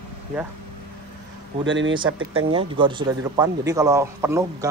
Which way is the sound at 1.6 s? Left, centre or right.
Right.